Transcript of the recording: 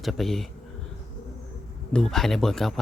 จะไป ดูภายในโบสถ์ครับ